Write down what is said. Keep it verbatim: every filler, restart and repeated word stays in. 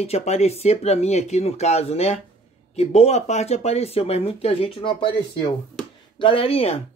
Aparecer pra mim aqui no caso, né? Que boa parte apareceu, mas muita gente não apareceu. Galerinha,